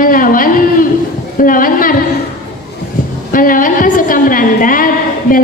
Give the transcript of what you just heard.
Melawan pasukan Belanda.